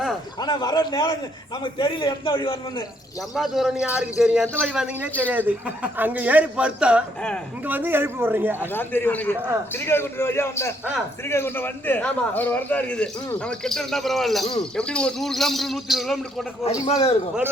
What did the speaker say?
ஆனா வர நேரம் நமக்கு தெரியல எந்த வழி வரணும்னு. எம்மா தூரம்னு யாருக்கு தெரியும்? எந்த வழி வந்தீங்கன்னே தெரியாது. அங்க ஏறி படுத்தா இங்க வந்து எழுப்பி விடுறீங்க. அதான் தெரியும் உனக்கு. திருக்கழுக்குன்றம் வழியா வந்தேன். திருக்கழுக்குன்றம் வந்து அவர் வரதா இருக்குது. நம்ம கிட்ட இருந்தா பரவாயில்ல. எப்படின்னு ஒரு 100 கிலோமீட்டர் 120 கிலோமீட்டர் கொண்ட அதிகமாவே இருக்கும்.